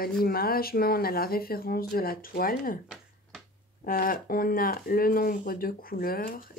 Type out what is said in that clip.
L'image, mais on a la référence de la toile. On a le nombre de couleurs.